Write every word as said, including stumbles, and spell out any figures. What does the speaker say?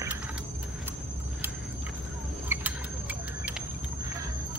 (no speech)